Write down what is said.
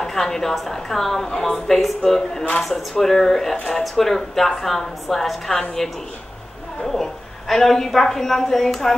KanyaDoss.com. I'm on Facebook and also Twitter at twitter.com/kanyad. Cool. And are you back in London anytime